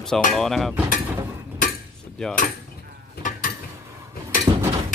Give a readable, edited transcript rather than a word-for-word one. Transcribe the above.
สองล้อนะครับ สุดยอด